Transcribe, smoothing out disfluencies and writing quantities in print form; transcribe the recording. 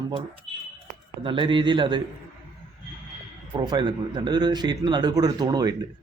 നല്ല രീതിയിൽ അത് പ്രൂഫായി നിൽക്കുന്നു. ഒരു ഷീറ്റിന് നടുവ് കൂടെ ഒരു തൂണ് പോയിട്ടുണ്ട്.